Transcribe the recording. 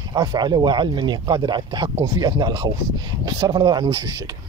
أفعله وأعلم أني قادر على التحكم فيه أثناء الخوف، بصرف النظر عن وش الشيء.